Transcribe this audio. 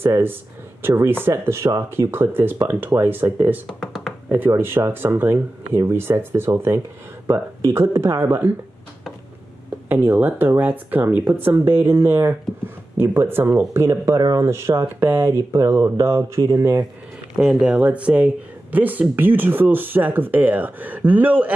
Says to reset the shock, you click this button twice like this. If you already shocked something, it resets this whole thing. But you click the power button and you let the rats come. You put some bait in there, you put some little peanut butter on the shock bed, you put a little dog treat in there, and let's say this beautiful sack of air, no